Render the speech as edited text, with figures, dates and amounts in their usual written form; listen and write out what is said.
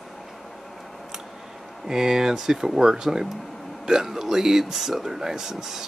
And see if it works. Let me bend the leads so they're nice and